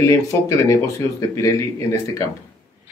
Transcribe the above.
El enfoque de negocios de Pirelli en este campo?